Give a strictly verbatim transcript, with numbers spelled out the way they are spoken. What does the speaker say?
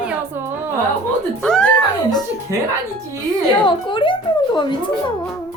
이어서. 아, 호두 찜질방에 역시 계란이지. 귀여워. 꼬리 흔드는 거 봐. 미쳤나봐.